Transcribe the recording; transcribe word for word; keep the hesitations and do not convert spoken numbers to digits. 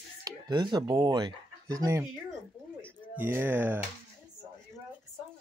This is a boy. His name. You're a boy. Yeah. I saw you outside.